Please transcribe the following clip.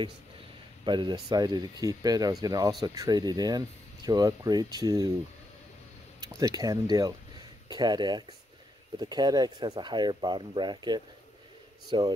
But I decided to keep it. I was going to also trade it in to upgrade to the Cannondale CatEx, but the CatEx has a higher bottom bracket, so